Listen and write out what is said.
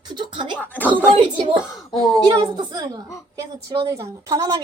부족하네? 더 벌지 뭐. 이러면서 더 쓰는 거야. 그래서 줄어들지 않아. 가난하게.